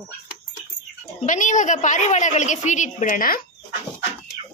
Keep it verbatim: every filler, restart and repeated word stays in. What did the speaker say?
ಬನ್ನಿ, ಇವಾಗ ಪಾರಿವಾಳಗಳಿಗೆ ಫೀಡ್ ಇಟ್ಬಿಡೋಣ.